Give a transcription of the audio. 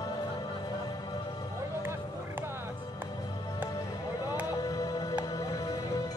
Olo, masz urwać! Olo!